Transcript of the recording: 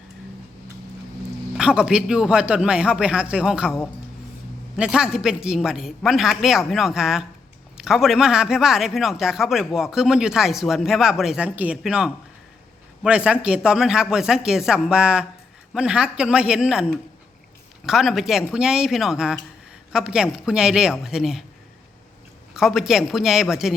เฮาก็ผิดอยู่ เพราะต้นไม้เฮาไปหักใส่ของเขา ในทางที่เป็นจริงบัดนี้ มันหักแล้วพี่น้องคะ เขาบ่ได้มาหาแพรวาเด้พี่น้องจ๋า เขาบ่ได้บอก คือมันอยู่ท้ายสวน แพรวาบ่ได้สังเกตพี่น้อง บ่ได้สังเกตตอนมันหัก บ่ได้สังเกตซ้ำว่ามันหัก จนมาเห็นอัน เขาน่ะไปแจ้งผู้ใหญ่พี่น้องคะ เขาไปแจ้งผู้ใหญ่แล้วบัดทีนี้ เขาไปแจ้งผู้ใหญ่บัดทีนี้